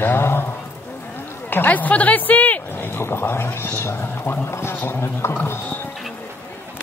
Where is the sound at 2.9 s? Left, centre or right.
Left.